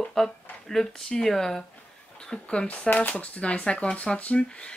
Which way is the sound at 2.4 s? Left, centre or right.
Left.